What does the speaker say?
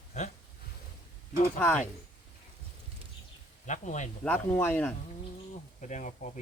ฮะ อยู่ท้าย หลักหน่วยบ่ หลักหน่วยนั่น อ๋อ แสดงว่าพอไป